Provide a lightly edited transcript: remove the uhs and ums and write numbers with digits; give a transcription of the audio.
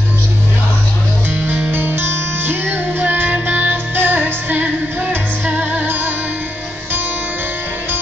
You were my first and worst love.